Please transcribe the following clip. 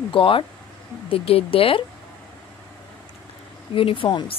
They get their uniforms.